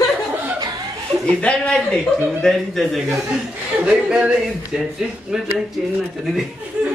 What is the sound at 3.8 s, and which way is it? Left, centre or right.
Speech, centre.